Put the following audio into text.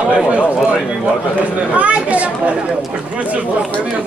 Ajde.